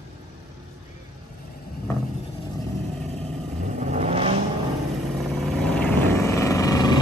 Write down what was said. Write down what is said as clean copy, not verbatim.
(no speech)